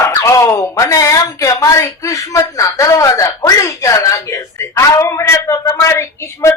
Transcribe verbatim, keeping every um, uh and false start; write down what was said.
ઓ, મને એમ કે મારી કિસ્મતના દરવાજા ખુલી ગયા લાગે છે. આ ઉંમરે તો તમારી કિસ્મત.